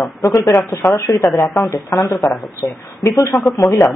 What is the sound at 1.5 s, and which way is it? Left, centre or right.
Speech, left.